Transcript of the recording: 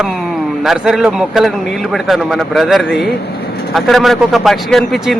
నర్సరీలో మొక్కలకు నీళ్లు పెడతాను మన బ్రదర్ది. అక్కడ మనకు ఒక పక్షి కనిపించింది.